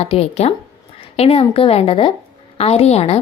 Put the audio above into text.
മാറ്റി വയ്ക്കാം. ഇനി നമുക്ക് വേണ്ടത് അരിയാണ്.